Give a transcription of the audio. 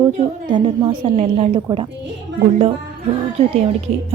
రోజు ధనుర్మాసం నెలళ్ళు కూడా గుళ్ళో రోజు దేవుడికి.